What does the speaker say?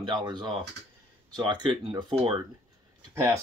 Dollars off, so I couldn't afford to pass.